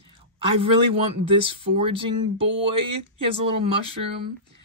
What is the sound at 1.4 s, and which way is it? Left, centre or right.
Speech, centre.